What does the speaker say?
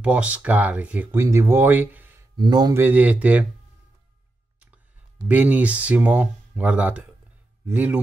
Po' scarichi, quindi voi non vedete benissimo. Guardate, l'illuminazione.